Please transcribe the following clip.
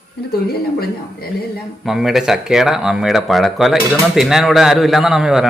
അതിന്റെ തൊലിയെല്ലാം പൊളിഞ്ഞോ, ഇലയെല്ലാം. മമ്മിയുടെ ചക്കയുടെ, മമ്മിയുടെ പഴക്കൊല, ഇതൊന്നും തിന്നാൻ ഇവിടെ ആരും ഇല്ലെന്നാണ് മമ്മി പറയുന്നത്.